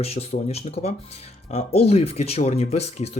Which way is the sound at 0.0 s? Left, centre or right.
Left.